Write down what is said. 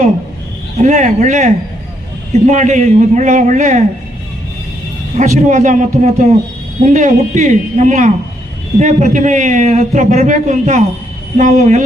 ಅಲ್ಲೇ ಒಳ್ಳೆ ಇದು ಮಾಡಿ, ಒಳ್ಳೆ ಒಳ್ಳೆ ಆಶೀರ್ವಾದ ಮತ್ತು ಮತ್ತು ಮುಂದೆ ಹುಟ್ಟಿ ನಮ್ಮ ಇದೇ ಪ್ರತಿಮೆ ಹತ್ರ ಬರಬೇಕು ಅಂತ ನಾವು ಎಲ್ಲ.